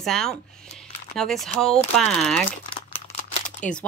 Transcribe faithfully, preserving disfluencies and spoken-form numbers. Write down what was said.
Out. Now this whole bag is